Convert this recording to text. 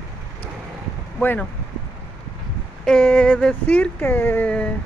Bueno, decir que